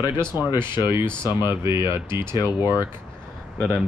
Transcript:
But I just wanted to show you some of the detail work that I'm